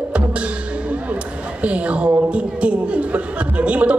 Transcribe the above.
แหมหอมจริงๆ อย่างนี้มันต้อง